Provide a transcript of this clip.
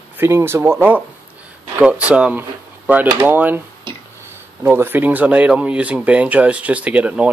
Fittings and whatnot. Got some braided line and all the fittings I need. I'm using banjos just to get it